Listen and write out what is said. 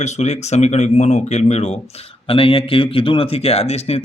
સુરેખ સમીકરણ યુગ્મનો ઉકેલ મેળવો. અને અહીંયા કીધું નથી કે આદેશની.